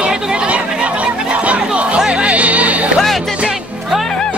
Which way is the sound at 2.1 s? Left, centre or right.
Right.